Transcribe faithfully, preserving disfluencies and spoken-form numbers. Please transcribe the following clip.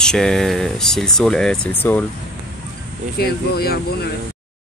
יש סלסול, סלסול. כן, בוא, יאללה, בוא נלך.